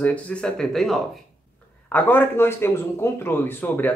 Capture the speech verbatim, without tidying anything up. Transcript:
duzentos e setenta e nove. Agora que nós temos um controle sobre a